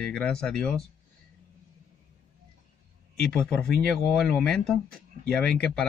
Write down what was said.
Gracias a Dios. Y pues por fin llegó el momento. Ya ven que para